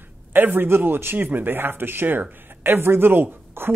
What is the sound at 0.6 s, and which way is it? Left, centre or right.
Speech, right.